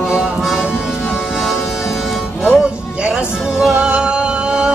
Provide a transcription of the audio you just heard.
Мой Ярослав.